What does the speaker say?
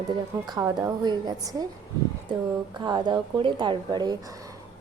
আমাদের এখন খাওয়া দাওয়া হয়ে গেছে, তো খাওয়া দাওয়া করে তারপরে।